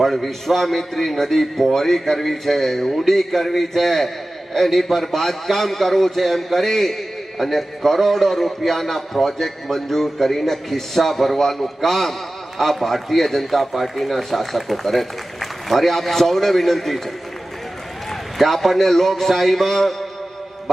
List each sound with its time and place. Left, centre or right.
0.0 s a man's voice: centre
18.1 s a man's voice: centre